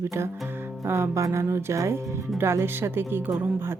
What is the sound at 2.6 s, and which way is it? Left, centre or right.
Speech, right.